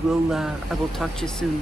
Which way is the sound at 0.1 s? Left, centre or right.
Centre.